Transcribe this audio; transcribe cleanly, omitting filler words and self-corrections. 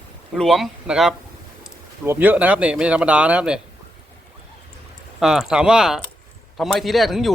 หลวมนะครับ หลวมเยอะนะครับนี่ไม่ใช่ธรรมดานะครับเนี่ย ถามว่า ทำไมทีแรกถึงอยู่